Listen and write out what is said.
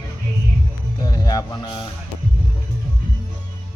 तर हे आपण.